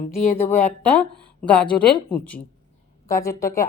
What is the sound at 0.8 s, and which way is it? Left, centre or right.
A woman's voice, centre.